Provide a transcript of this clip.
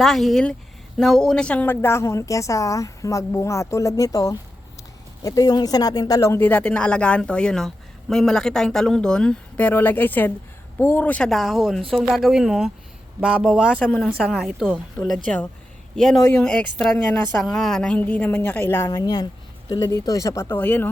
Dahil nauuna siyang magdahon kaysa magbunga. Tulad nito, ito yung isa nating talong, di natin naalagaan to. Ayun oh. May malaki tayong talong doon. Pero like I said, puro siya dahon. So, ang gagawin mo, babawasan mo ng sanga ito. Tulad siya, oh. Yan oh, yung extra niya na sanga na hindi naman niya kailangan yan. Tulad dito, isa pa to. Ayan oh.